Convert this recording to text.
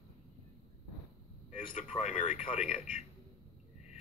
As the primary cutting edge.